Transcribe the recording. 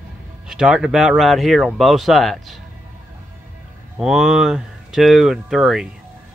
Starting about right here on both sides. 1, 2, and 3.